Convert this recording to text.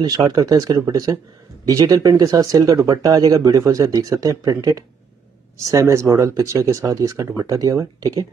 Start करते हैं इसके दुपट्टे से। डिजिटल प्रिंट के साथ सिल्क का दुपट्टा आ जाएगा, ब्यूटीफुल से देख सकते हैं, printed same as model picture के साथ इसका दुपट्टा दिया हुआ है, ठीक है।